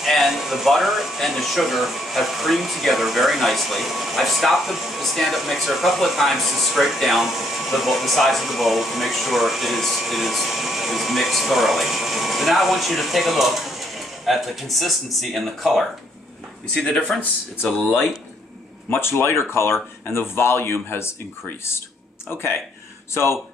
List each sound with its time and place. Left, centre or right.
0.0 s speech: centre
16.7 s speech: centre
17.2 s speech: left